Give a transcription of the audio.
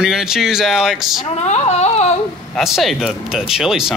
You're going to choose, Alex? I don't know. I say the chili.